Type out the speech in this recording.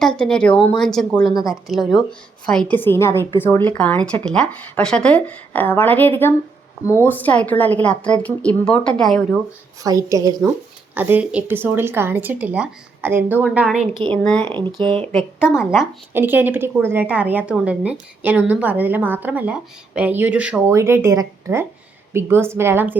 തന്നെ രോമാഞ്ചം കൊള്ളുന്ന തരത്തിലൊരു ഫൈറ്റ് സീൻ അത് എപ്പിസോഡിൽ കാണിച്ചിട്ടില്ല. പക്ഷെ അത് വളരെയധികം മോസ്റ്റ് ആയിട്ടുള്ള അല്ലെങ്കിൽ അത്രയധികം ഇമ്പോർട്ടന്റ് ആയ ഒരു ഫൈറ്റായിരുന്നു. അത് എപ്പിസോഡിൽ കാണിച്ചിട്ടില്ല. അതെന്തുകൊണ്ടാണ് എനിക്ക് വ്യക്തമല്ല. എനിക്കതിനെപ്പറ്റി കൂടുതലായിട്ട് അറിയാത്തതുകൊണ്ട് തന്നെ ഞാനൊന്നും പറയുന്നില്ല. മാത്രമല്ല, ഈ ഒരു ഷോയുടെ director big boss Malayalam.